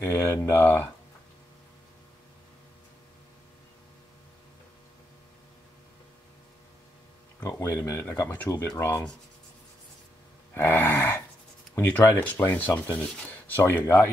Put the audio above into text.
And oh, wait a minute, I got my tool bit wrong. When you try to explain something, it's all you got.